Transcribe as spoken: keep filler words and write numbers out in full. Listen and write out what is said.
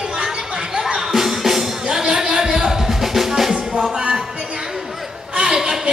เดี๋ยวเดี๋ยวเดี๋ยวเดี๋ยวไอ้สิบอกว่า เป็นยัง ไอ้กระ